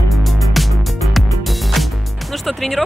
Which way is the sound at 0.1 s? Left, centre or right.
Centre.